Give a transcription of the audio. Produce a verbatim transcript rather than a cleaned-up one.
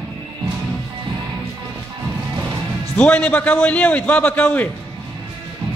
Сдвоенный боковой левый, два боковых.